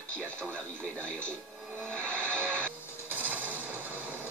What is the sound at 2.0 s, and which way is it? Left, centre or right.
Music, centre.